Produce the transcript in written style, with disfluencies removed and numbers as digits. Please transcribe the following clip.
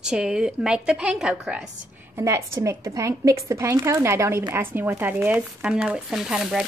To make the panko crust. And that's to mix the panko. Now, don't even ask me what that is. I know it's some kind of bread.